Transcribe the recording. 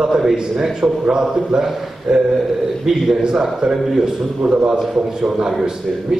Database'ine çok rahatlıkla bilgilerinizi aktarabiliyorsunuz. Burada bazı fonksiyonlar gösterilmiş.